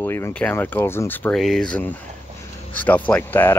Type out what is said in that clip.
Even chemicals and sprays and stuff like that.